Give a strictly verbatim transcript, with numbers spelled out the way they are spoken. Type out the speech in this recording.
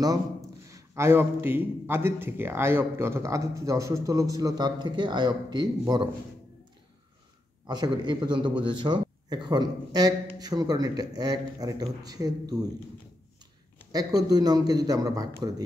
I of টি আদির থেকে, I of টি অর্থাৎ আদিত্য যে অসুস্থ লোক ছিল তার থেকে I of টি বড়। আশা করি এই পর্যন্ত বুঝেছ। এখন এক সমীকরণ এটা এক আর এটা হচ্ছে দুই। এক ও দুই নংকে যদি আমরা ভাগ করে দিই।